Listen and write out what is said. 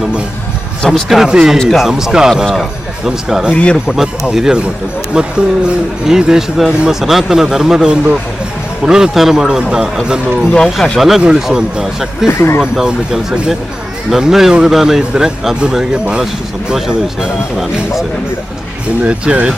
ನಮ್ಮ ಸಂಸ್ಕೃತಿ, ಸಂಸ್ಕಾರ ಹಿರಿಯರು ಕೊಟ್ಟದ್ದು. ಮತ್ತು ಹಿರಿಯರು ಕೊಟ್ಟದ್ದು ಮತ್ತು ಈ ದೇಶದ ನಮ್ಮ ಸನಾತನ ಧರ್ಮದ ಒಂದು ಪುನರುತ್ಥಾನ ಮಾಡುವಂಥ, ಅದನ್ನು ಒಂದು ಅವಕಾಶ. ಬಲಗೊಳಿಸುವಂಥ, ಶಕ್ತಿ ತುಂಬುವಂಥ ಒಂದು ಕೆಲಸಕ್ಕೆ ನನ್ನ ಯೋಗದಾನ ಇದ್ದರೆ ಅದು ನನಗೆ ಬಹಳಷ್ಟು ಸಂತೋಷದ ವಿಷಯ ಅಂತ ನಾನು ಎಣಿಸ್ತೇನೆ. ಇನ್ನು ಹೆಚ್ಚು.